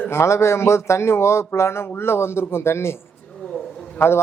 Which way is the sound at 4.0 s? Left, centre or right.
Left.